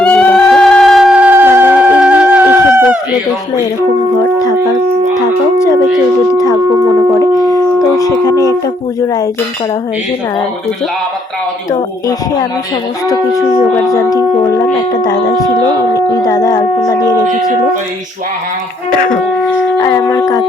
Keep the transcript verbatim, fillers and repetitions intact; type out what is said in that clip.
দেখো, মানে এমনি এসে বসলো টসলো এরকম ঘর, থাকার থাকাও যাবে কেউ যদি থাকবো মনে করে। তো সেখানে একটা পুজোর আয়োজন করা হয়েছে, নারায়ণ পুজো। তো এসে আমি সমস্ত কিছু জোগাড় জান্তি করলাম। একটা দাদা ছিল, উনি ওই দাদা আলপনা দিয়ে রেখেছিল। আর আমার কাকি।